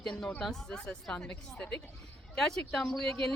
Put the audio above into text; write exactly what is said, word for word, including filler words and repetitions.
Oradan size seslenmek istedik. Gerçekten buraya gelin.